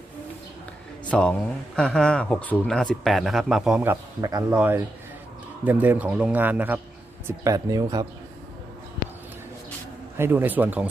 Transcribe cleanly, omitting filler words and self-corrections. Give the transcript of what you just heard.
25560 R18 นะครับ มาพร้อมกับแม็กอัลลอย เดิมๆของโรงงานนะครับ 18 นิ้วครับ ให้ดูในส่วนของ